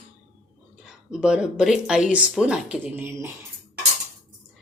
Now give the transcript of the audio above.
ಬರೋಬ್ಬರಿ 5 ಸ್ಪೂನ್ ಹಾಕಿದ್ದೀನಿ ಎಣ್ಣೆ.